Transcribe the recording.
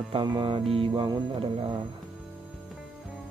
Pertama dibangun adalah.